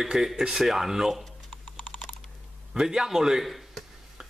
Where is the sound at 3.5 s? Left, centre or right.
Centre.